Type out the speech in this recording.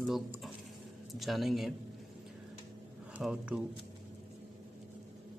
लोग जानेंगे how to.